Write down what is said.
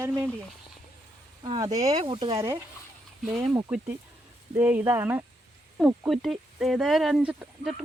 വേണ്ടിയേ. ആ അതേ കൂട്ടുകാരെ, ദേ മുക്കുറ്റി, ദേ ഇതാണ് മുക്കുറ്റി. ഏതായാലും 5-8.